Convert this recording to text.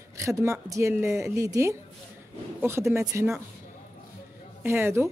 الخدمة ديال اليدين وخدمات هنا هادو.